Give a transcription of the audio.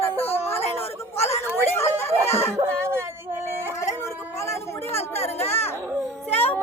மலையனூருக்கு போலான்னு முடி வளர்த்தாருங்க. மலையனூருக்கு போலான்னு முடி வளர்த்தாருங்க. சேவ்.